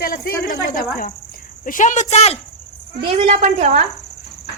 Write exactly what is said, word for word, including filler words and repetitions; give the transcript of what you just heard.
त्याला सगळीकडे ठेवा. शंभू चाल. देवीला पण ठेवा.